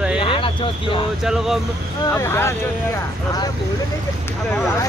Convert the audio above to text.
रहे हैं। तो चलो हम अब जाते हैं।